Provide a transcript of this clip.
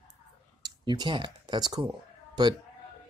You can. That's cool. But